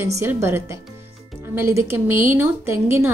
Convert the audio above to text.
ಬರುತ್ತೆ. ಆಮೇಲೆ ಇದಕ್ಕೆ ಮೇಯ್ನು ತೆಂಗಿನ.